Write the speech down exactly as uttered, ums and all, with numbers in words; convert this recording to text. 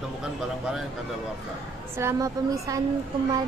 Temukan barang-barang yang kadaluarsa. Selama pemeriksaan kemarin.